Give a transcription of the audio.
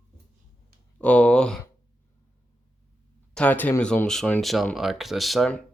Oh. Tertemiz olmuş oyuncağım arkadaşlar.